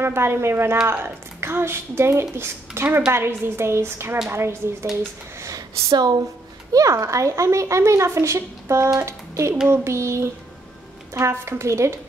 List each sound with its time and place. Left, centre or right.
0.0 s speech: right
5.4 s speech: right
5.9 s speech: right
6.7 s speech: right